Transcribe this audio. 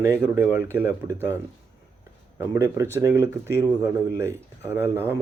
அநேகருடைய வாழ்க்கையில் அப்படித்தான். நம்முடைய பிரச்சனைகளுக்கு தீர்வு காணவில்லை, ஆனால் நாம்.